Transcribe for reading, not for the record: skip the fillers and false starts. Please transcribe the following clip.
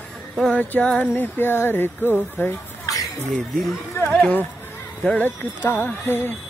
पहचान प्यार को है, ये दिल क्यों धड़कता है.